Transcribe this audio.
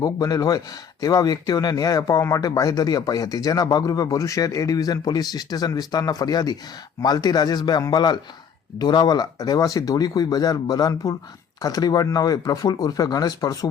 ભોગ બનેલ હોય તેવા વ્યક્તિઓને ન્યાય અપાવવા માટે બાહેધરી અપાઈ હતી. જેના ભાગરૂપે ભરૂચ શહેર એ division police station વિસ્તારના ફરિયાદી માલતી રાજેશભાઈ અંબાલાલ ધોરાવાલા, રહેવાસી ધોળીકુઈ બજાર, બરાનપુર ખત્રીવાડના હોય પ્રફુલ ઉર્ફે ગણેશ પરસુ.